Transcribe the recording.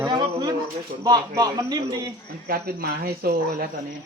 ดงว่าพื้นเบาะมันนิ่มดี มันกลายเป็นหมาไฮโซไปแล้วตอนนี้